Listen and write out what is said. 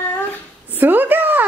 Suga!